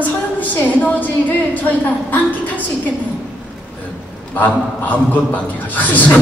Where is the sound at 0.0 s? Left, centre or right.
Left.